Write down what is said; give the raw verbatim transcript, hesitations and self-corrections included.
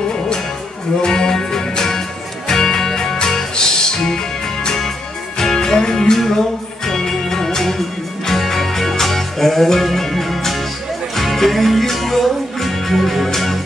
No. Seek and you will find. Ask and you will be given.